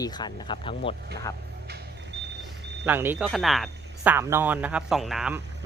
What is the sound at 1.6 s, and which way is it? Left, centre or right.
Vehicle, right.